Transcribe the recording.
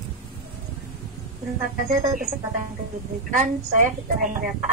Terima kasih atas kesempatan yang diberikan. Saya Victoria Maria.